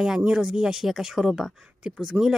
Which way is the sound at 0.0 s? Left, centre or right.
Centre.